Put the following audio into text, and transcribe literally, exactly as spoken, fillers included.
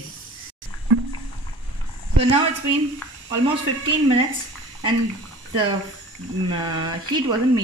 So now it's been almost fifteen minutes and the um, uh, heat wasn't